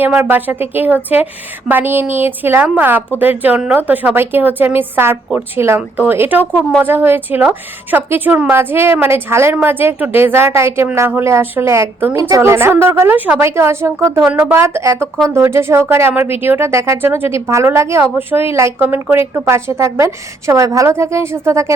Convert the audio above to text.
আমার বাসা থেকেই হচ্ছে বানিয়ে নিয়েছিলাম আপুদের জন্য। তো সবাইকে হচ্ছে আমি সার্ভ করছিলাম। তো এটাও খুব মজা হয়েছিল। সবকিছুর মাঝে মানে ঝালের মাঝে একটু ডেজার্ট আইটেম না হলে আসলে একদমই চলে না। সুন্দর গেল। সবাইকে অসংখ্য ধন্যবাদ এতক্ষণ ধৈর্য সহকারে আমার ভিডিওটা দেখার জন্য। যদি ভালো লাগে অবশ্যই লাইক কমেন্ট করে একটু পাশে থাকবেন। সবাই ভালো থাকেন, সুস্থ থাকেন।